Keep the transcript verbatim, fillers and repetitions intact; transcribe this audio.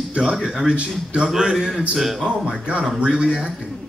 Dug it. I mean, she dug right in and said, Yeah. "Oh my God, I'm really acting."